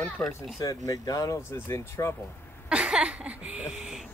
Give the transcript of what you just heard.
One person said McDonald's is in trouble.